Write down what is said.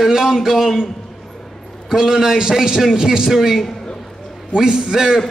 Long gone colonization history, with their